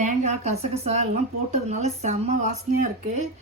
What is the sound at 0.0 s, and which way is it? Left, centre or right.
Speech, right.